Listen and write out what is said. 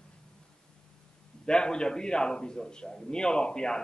De hogy a bírálóbizottság mi alapján